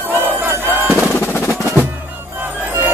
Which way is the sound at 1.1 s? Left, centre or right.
Left.